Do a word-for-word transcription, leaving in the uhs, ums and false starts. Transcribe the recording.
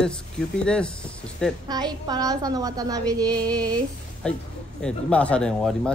です。キューピーです。そしてはい、パランサの渡辺です。はい、えー、今朝練終わりま。